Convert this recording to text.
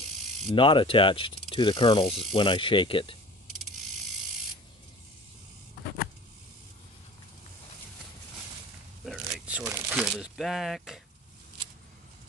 not attached to the kernels when I shake it. All right, so we're gonna peel this back.